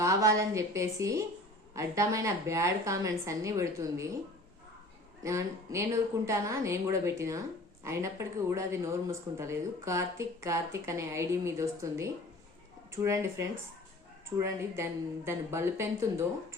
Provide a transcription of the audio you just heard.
కావాలని చెప్పేసి అడ్డమైన బ్యాడ్ కామెంట్స్ అన్నీ పెడుతుంది. నేను ఊరుకుంటానా? నేను కూడా పెట్టినా, అయినప్పటికీ కూడా అది నోరు మూసుకుంటలేదు. కార్తిక్ కార్తిక్ అనే ఐడి మీద వస్తుంది. చూడండి ఫ్రెండ్స్, చూడండి దాని బల్బ్ ఎంత ఉందో.